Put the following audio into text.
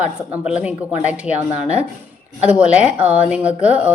WhatsApp നമ്പറിൽ നിങ്ങൾക്ക് contact ചെയ്യാവുന്നതാണ്. അതുപോലെ നിങ്ങൾക്ക്